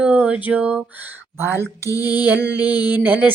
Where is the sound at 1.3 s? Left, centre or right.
Right.